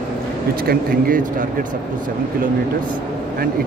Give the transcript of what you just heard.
Which can engage targets up to 7 kilometers, and it